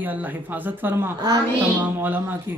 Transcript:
अल्लाह हिफाजत फरमा, तमाम उलमा की।